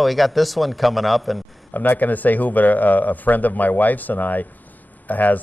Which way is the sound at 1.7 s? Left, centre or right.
Left.